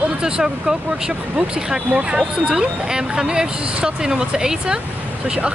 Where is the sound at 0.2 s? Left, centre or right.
Centre.